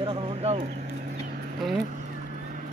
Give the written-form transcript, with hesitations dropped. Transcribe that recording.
Jara kana hundaa moo?